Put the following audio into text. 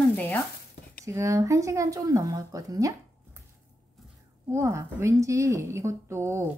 인데요. 지금 1시간 좀 넘었거든요. 우와, 왠지 이것도.